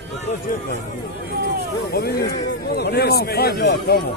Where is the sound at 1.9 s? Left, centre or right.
Left.